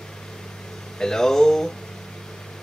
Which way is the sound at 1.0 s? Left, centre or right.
Centre.